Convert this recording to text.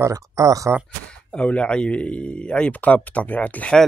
فريق آخر أو لا عيبقى بطبيعة الحال.